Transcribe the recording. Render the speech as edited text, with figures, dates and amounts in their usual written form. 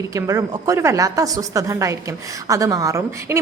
ഇരിക്കുമ്പോഴും ഒക്കെ ഒരു വല്ലാത്ത അസ്വസ്ഥത ഉണ്ടായിരിക്കും, അത് മാറും. ഇനി